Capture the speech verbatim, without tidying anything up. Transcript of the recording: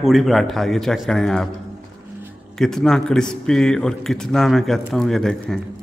पूरी पराठा, ये चेक करें आप कितना क्रिस्पी और कितना, मैं कहता हूँ ये देखें।